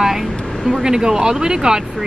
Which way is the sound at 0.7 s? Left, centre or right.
Right.